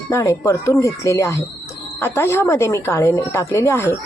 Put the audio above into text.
दाणे परतून घेतलेले आहे. आता ह्यामध्ये मी काळे टाकलेले आहे.